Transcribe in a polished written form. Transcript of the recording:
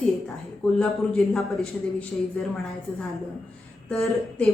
येत आहे. कोल्हापूर जिल्हा परिषदेविषयी जर म्हणायचं झालं तर ते.